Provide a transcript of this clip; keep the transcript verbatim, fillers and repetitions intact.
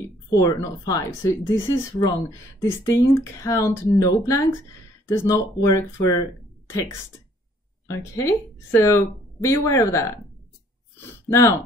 Four, not five. So this is wrong. Distinct count no blanks does not work for text. Okay, so be aware of that. Now,